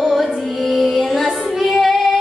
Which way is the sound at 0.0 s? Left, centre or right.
Centre.